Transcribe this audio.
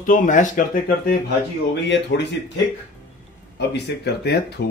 तो मैश करते करते भाजी हो गई है थोड़ी सी थिक। अब इसे करते हैं थोड़ा।